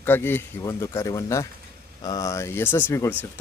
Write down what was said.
ಈ ಒಂದು ಕಾರ್ಯವನ್ನು ಯಶಸ್ವಿಗೊಳಿಸಿರ್ತಾರೆ.